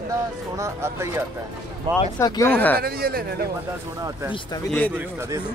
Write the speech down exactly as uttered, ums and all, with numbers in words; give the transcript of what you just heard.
सोना आता ही आता है, ऐसा क्यों है? बंदा सोना आता है, रिश्ता भी दे दो। रिश्ता दे दो।